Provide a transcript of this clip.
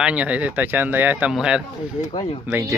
Años se está echando ya esta mujer. 25 años.